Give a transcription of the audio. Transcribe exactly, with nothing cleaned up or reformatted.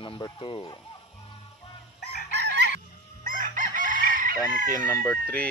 Number two. Pumpkin number three.